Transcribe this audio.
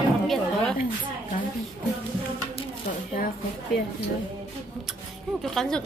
Biết rồi. Cho cắn.